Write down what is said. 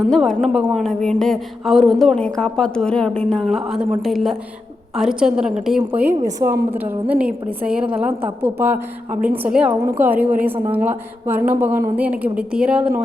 வந்து வருண பகவானை வேண்டு, அவர் வந்து உன்னைய காப்பாற்றுவார் அப்படின்னாங்களாம். அது மட்டும் இல்லை, ஹரிச்சந்திரன்கிட்டையும் போய் விஸ்வாமித்திரர் வந்து நீ இப்படி செய்கிறதெல்லாம் தப்புப்பா அப்படின்னு சொல்லி அவனுக்கும் அறிவுரை சொன்னாங்களாம். வருண பகவான் வந்து எனக்கு இப்படி தீராத நோய்.